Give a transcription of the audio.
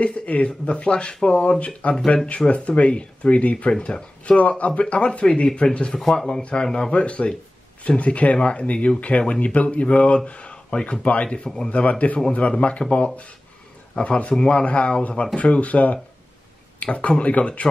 This is the Flashforge Adventurer 3 3D printer. So I've had 3D printers for quite a long time now, virtually since they came out in the UK when you built your own, or you could buy different ones. I've had different ones. I've had a Makerbots, I've had some Wanhaos, I've had Prusa, I've currently got a